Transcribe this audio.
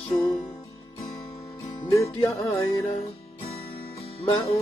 Sun. Nyt ja aina. Mä.